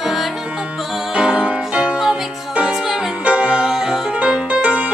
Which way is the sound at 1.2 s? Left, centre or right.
Centre.